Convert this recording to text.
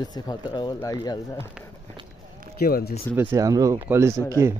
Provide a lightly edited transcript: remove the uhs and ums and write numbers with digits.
चाहिँ खतरा हो, लागिहाल्छ। के भन्छ रुपियाँ चाहिँ हाम्रो कलेज के?